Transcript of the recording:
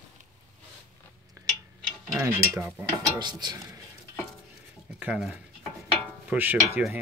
And do top one first. And kind of push it with your hand.